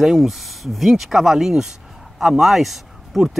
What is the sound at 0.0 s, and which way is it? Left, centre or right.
Speech, centre.